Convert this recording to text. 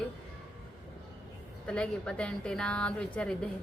ತಲೆಗೆ 28 ಏನಾದರೂ ವಿಚಾರ ಇದ್ದೇ.